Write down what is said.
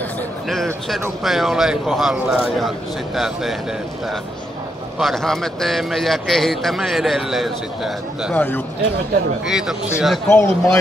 Nyt se rupeaa olemaan kohdallaan ja sitä tehdä, että parhaamme teemme ja kehitämme edelleen sitä. Että Hyvä juttu. Terve, terve. Kiitoksia. Sinne koulun.